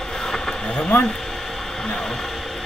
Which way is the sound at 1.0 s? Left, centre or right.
Centre.